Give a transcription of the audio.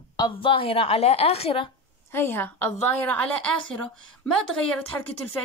الظاهرة على آخرة، هيها الظاهرة على آخره، ما تغيرت حركة الفعل.